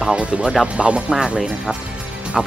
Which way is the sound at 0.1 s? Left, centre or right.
Right.